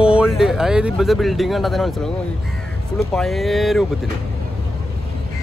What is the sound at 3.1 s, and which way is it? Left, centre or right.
Speech, centre.